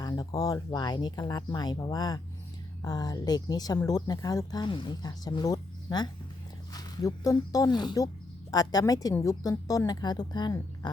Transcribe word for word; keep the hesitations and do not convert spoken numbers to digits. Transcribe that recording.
แล้วก็หวายนี้ก็รัดใหม่เพราะว่า เหล็กนี้ชำรุดนะคะ ทุกท่านนี่ค่ะชำรุดนะ ยุบต้นต้นยุบอาจจะไม่ถึงยุบต้นๆนะคะ ทุกท่าน